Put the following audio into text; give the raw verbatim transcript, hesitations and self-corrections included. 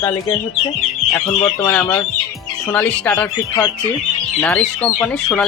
তালিকায় হচ্ছে এখন বর্তমানে আমরা সোনালি স্টার্টার ফিড খাওয়াচ্ছি, নারিশ কোম্পানির সোনালি।